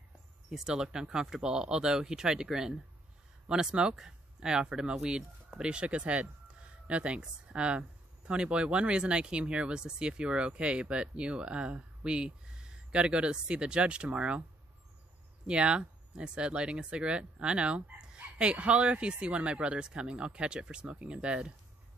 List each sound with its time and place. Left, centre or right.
0.5 s speech: centre
15.4 s speech: centre